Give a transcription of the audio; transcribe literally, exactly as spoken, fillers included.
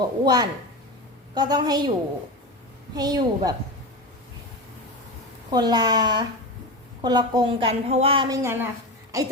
อ้วน ก็ต้องให้อยู่ ให้อยู่แบบ คนละ คนละกรงกันเพราะว่าไม่งั้นอะไอ